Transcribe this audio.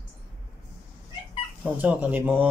Unsa ka limon?